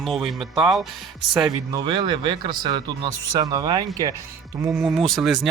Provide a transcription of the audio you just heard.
Новий метал, все відновили, викрасили. Тут у нас все новеньке, тому ми мусили зняти.